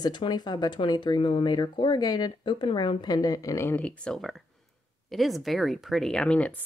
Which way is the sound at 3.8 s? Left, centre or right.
Centre.